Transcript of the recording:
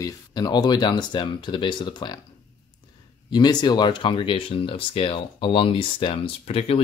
Leaf and all the way down the stem to the base of the plant. You may see a large congregation of scale along these stems, particularly